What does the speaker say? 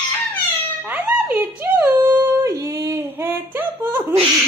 I love you too. ये है चप्पू।